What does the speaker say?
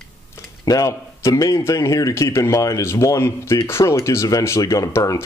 Now, the main thing here to keep in mind is, one, the acrylic is eventually going to burn